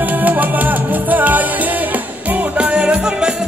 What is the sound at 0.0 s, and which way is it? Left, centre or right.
Music, right.